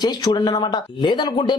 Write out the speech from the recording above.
చేసి చూడండి అనమాట. లేదనుకుంటే.